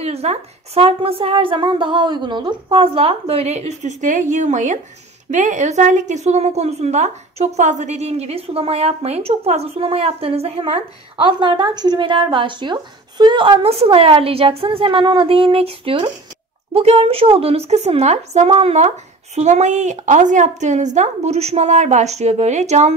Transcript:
Yüzden sarkması her zaman daha uygun olur. Fazla böyle üst üste yığmayın. Ve özellikle sulama konusunda çok fazla dediğim gibi sulama yapmayın. Çok fazla sulama yaptığınızda hemen altlardan çürümeler başlıyor. Suyu nasıl ayarlayacaksınız? Hemen ona değinmek istiyorum. Bu görmüş olduğunuz kısımlar zamanla sulamayı az yaptığınızda buruşmalar başlıyor böyle. Canlı.